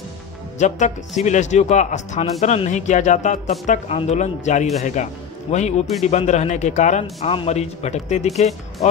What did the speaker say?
जब तक civil SDO का स्थानांतरण नहीं किया जाता तब तक आंदोलन जारी रहेगा। वहीं ओपीडी बंद रहने के कारण आम मरीज भटकते दिखे। और।